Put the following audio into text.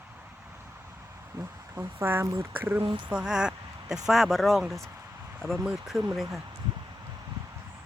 เนาะท้องฟ้ามืดครึ้มฟ้า แต่ฟ้าบ่ร้องเด้อ บ่มืดครึ้มเลยค่ะ